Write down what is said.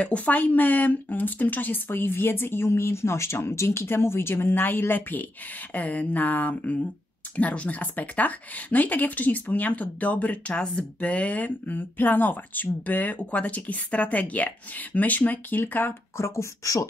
Ufajmy w tym czasie swojej wiedzy i umiejętnościom. Dzięki temu wyjdziemy najlepiej na różnych aspektach. No i tak jak wcześniej wspomniałam, to dobry czas, by planować, by układać jakieś strategie. Myślmy kilka kroków w przód.